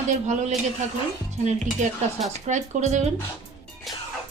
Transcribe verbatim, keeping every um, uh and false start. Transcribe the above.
আপনাদের ভালো লেগে থাকলে চ্যানেলটিকে একটা সাবস্ক্রাইব করে দেবেন।